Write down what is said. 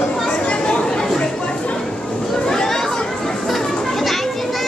Can I do that?